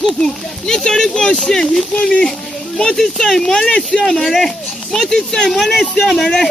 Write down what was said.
Òkùnkùn, nítorí pé o ṣe èyí fún mi. Mo ti tan ìmọ́lẹ̀ sí ọ̀nà rẹ. Mo ti tan ìmọ́lẹ̀ sí ọ̀nà rẹ.